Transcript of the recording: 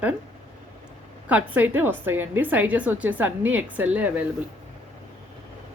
Cuts అయితే వస్తాయండి. Sizes వచ్చేసి అన్నీ XL available.